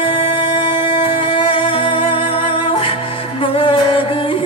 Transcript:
너의 그.